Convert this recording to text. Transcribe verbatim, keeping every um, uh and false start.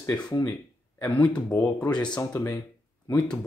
Perfume é muito boa, projeção também muito boa.